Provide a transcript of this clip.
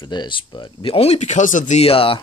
For this, but only because of the